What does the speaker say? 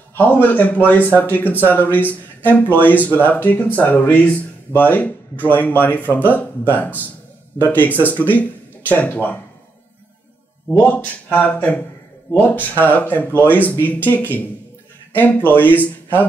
How will employees have taken salaries? Employees will have taken salaries by drawing money from the banks. That takes us to the 10th one. What have employees been taking? Employees have